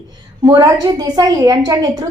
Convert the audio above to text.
मोरारजी देसाई यांच्या नेतृत्वात.